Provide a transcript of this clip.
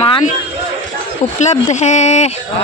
सामान उपलब्ध है।